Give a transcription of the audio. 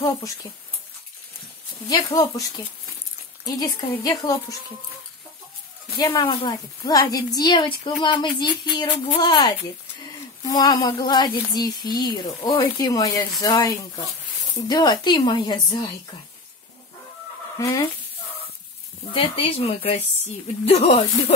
Хлопушки. Где хлопушки? Иди скажи, где хлопушки? Где мама гладит? Гладит девочку, мама Зефиру гладит. Мама гладит Зефиру. Ой, ты моя зайенька. Да, ты моя зайка. А? Да ты ж мой красивый. Да.